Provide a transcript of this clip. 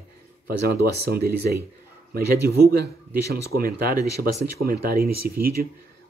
Fazer uma doação deles aí. Mas já divulga, deixa nos comentários, deixa bastante comentário aí nesse vídeo.